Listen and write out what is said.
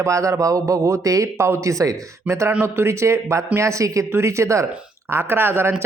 बाजारभाव बघू, तेही पावतीसहित. मित्रांनो, तुरीचे बातमी अशी की तुरीचे दर 11,000च्या.